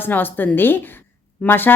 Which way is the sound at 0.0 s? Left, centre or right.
Left.